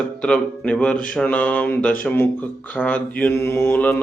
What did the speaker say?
శత్ర నివర్షణాం దశముఖాద్యున్మూలన.